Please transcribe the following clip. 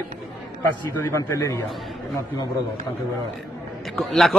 Passito di Pantelleria, un ottimo prodotto anche quello là. Ecco, la